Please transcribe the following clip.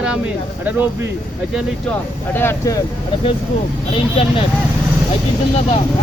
গ্রামীণ, এটা রবি, এটা টেলিটক, এটা এয়ারটেল, এটা ফেসবুক, এটা ইন্টারনেট। এই কিনছেন দাদা?